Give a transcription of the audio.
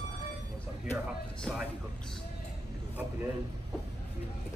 Once I'm here, I hop to the side, he hooks. Go up and in, here.